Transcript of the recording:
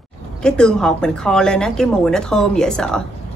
Cái tương hột mình kho lên á, cái mùi nó thơm dễ sợ.